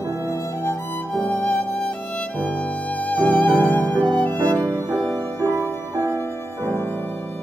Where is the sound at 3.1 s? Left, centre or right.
Centre.